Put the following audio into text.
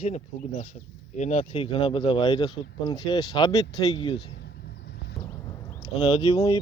છે ને ફૂગનાશક, એનાથી ઘણા બધા વાયરસ ઉત્પન્ન થયા, એ સાબિત થઈ ગયું છે. અને હજી હું એ